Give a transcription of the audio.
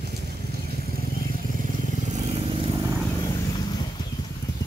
(no speech)